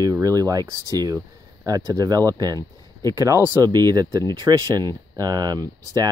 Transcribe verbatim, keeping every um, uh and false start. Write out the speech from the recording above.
Really likes to, uh, to develop in. It could also be that the nutrition um, status